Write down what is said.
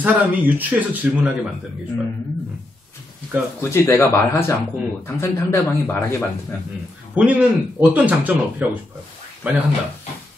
사람이 유추해서 질문하게 만드는 게 좋아요. 그러니까 굳이 내가 말하지 않고 상대방이 말하게 만드는. 본인은 어떤 장점을 어필하고 싶어요? 만약 한다.